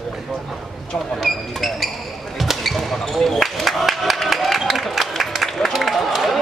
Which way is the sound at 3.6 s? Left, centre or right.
Centre.